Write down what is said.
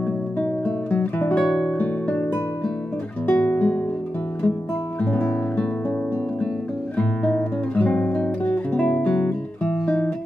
(no speech)